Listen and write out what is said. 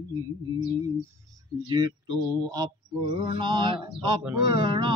ये तो अपना अपना।